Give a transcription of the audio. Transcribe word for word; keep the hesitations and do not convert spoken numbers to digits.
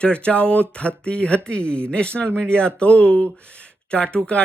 ચર્ચાઓ થતી હતી. નેશનલ મીડિયા તો ચાટુકાર.